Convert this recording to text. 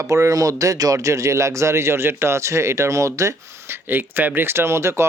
কাপড়ের মধ্যে জর্জের যে লাক্সারি জর্জেটটা আছে এটার মধ্যে এই ফ্যাব্রিক্সটার মধ্যে।